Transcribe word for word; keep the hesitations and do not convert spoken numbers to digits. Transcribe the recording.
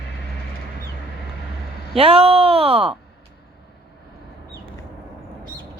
야옹!